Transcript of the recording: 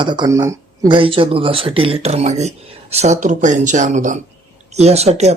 उत्पादकांना गाईच्या दुधासाठी लिटर मागे 7 रुपयांचे अनुदान. यासाठी.